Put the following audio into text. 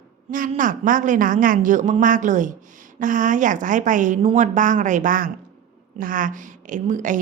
งานหนักมากเลยนะ งานเยอะมากๆเลยนะคะ อยากจะให้ไปนวดบ้างอะไรบ้าง นะคะไอ้มือไอ